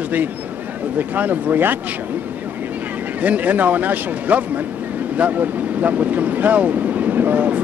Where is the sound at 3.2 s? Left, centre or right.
Right.